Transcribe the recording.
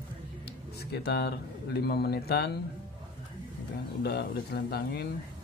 Sekitar 5 menitan gitu kan, udah celentangin.